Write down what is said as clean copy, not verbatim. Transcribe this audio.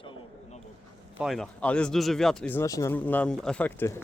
Fajna, ale jest duży wiatr i znosi nam efekty.